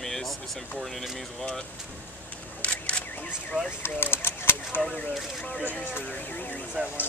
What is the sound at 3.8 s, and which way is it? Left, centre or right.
Speech, left.